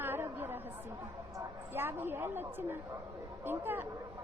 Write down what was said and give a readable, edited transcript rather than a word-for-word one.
ఆరోగ్య రహస్యం. 50 ఏళ్ళు వచ్చినా ఇంకా.